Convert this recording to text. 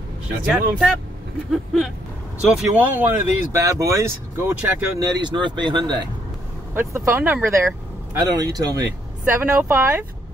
She's got pep. So if you want one of these bad boys, go check out Nettie's North Bay Hyundai. What's the phone number there? I don't know, you tell me. 705.